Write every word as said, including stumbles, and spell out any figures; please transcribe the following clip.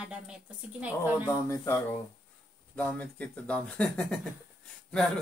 Damit. O, sige na, ikaw na. Oo, Damit ako. Damit kita, damit. Meron.